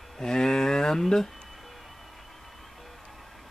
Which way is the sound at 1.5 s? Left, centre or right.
Centre.